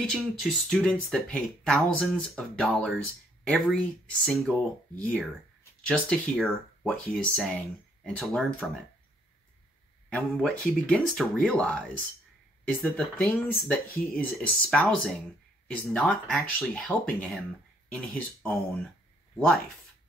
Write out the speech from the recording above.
Teaching to students that pay thousands of dollars every single year just to hear what he is saying and to learn from it. And what he begins to realize is that the things that he is espousing is not actually helping him in his own life.